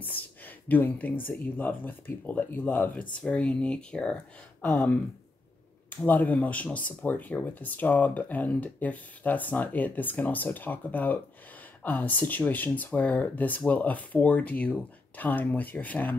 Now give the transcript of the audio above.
Doing things that you love with people that you love. It's very unique here. A lot of emotional support here with this job. And if that's not it, this can also talk about situations where this will afford you time with your family.